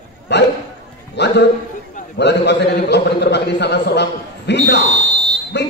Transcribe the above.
Baik, lanjut. Bola dikuasai dari pelopor terbaik di sana seorang Vita.